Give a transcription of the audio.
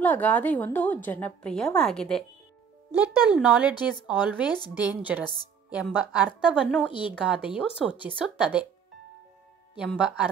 ಗಾದೆಯೊಂದು ಜನಪ್ರಿಯವಾಗಿದೆ. Little knowledge is always dangerous ಎಂಬ ಅರ್ಥವನ್ನು ಈ ಗಾದೆಯು ಸೂಚಿಸುತ್ತದೆ. ಎಂಬ.